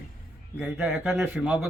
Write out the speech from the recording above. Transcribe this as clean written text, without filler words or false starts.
যে এটা এখানে সীমাবদ্ধ।